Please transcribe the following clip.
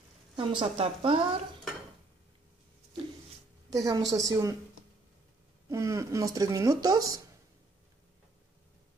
Vamos a tapar. Dejamos así unos 3 minutos.